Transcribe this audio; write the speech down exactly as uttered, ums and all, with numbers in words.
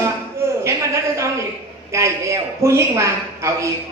เขียนบรรทัดที่สองอีก ใกล้แล้ว ผู้หญิงว่า เอาอีก